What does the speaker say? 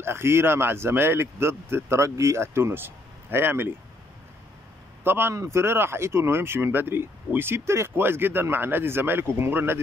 الأخيرة مع الزمالك ضد الترجي التونسي، هيعمل إيه؟ طبعا فيريرا حقيقته انه يمشي من بدري ويسيب تاريخ كويس جدا مع نادي الزمالك وجمهور النادي.